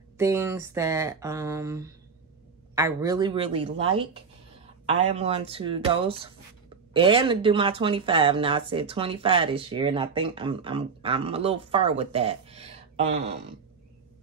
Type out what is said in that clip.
Things that I really, really like. I am going to those and do my 25. Now I said 25 this year, and I think I'm a little far with that.